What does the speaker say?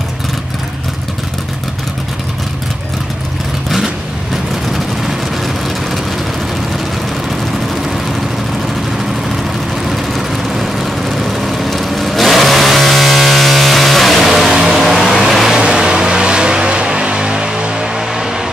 (no speech)